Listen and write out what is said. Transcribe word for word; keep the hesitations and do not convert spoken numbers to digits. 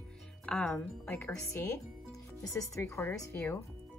um, like, or see. This is three quarters view.